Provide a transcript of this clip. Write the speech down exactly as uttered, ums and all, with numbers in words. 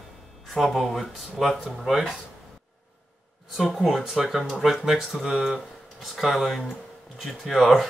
trouble with left and right. It's so cool, it's like I'm right next to the Skyline G T R.